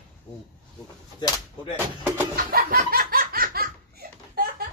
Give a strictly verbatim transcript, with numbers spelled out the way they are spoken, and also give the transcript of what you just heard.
Ooh, ooh, that, hold that.